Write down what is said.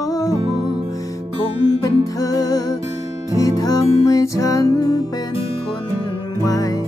คงเป็นเธอ ที่ทำให้ฉันเป็นคนใหม่